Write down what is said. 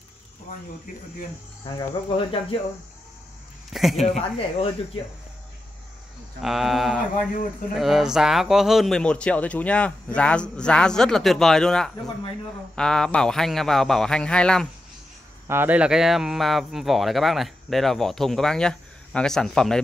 Có bao nhiêu tiền? Hàng cao cấp có hơn 100 triệu. Giờ bán rẻ có hơn chục triệu. Giá có hơn 11 triệu thôi chú nhá. Giá rất là tuyệt vời luôn ạ. Bảo hành vào bảo hành 25. Đây là cái vỏ này các bác này. Đây là vỏ thùng các bác nhé. Cái sản phẩm này.